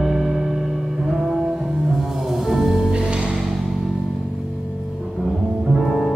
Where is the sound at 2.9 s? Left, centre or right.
Right.